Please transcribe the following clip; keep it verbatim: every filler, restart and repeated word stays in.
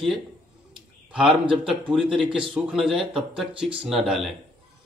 Farm जब तक पूरी तरीके से सूख न जाए तब तक चिक्स न डालें।